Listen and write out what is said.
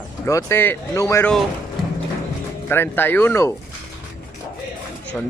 Lote número 31. Son